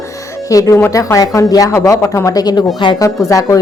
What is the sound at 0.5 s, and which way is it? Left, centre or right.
A woman's voice, left.